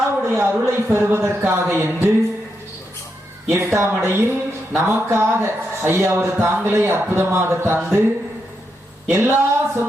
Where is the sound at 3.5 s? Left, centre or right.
Right.